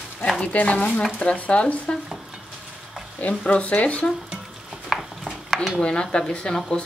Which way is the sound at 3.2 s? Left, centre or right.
Left.